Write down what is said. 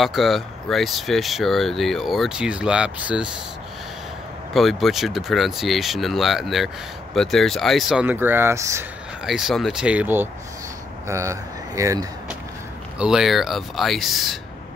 Aka rice fish, or the Ortis lapsus. Probably butchered the pronunciation in Latin there. But there's ice on the grass, ice on the table, and a layer of ice.